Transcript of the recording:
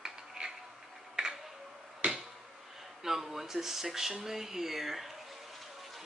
Now I'm going to section my hair.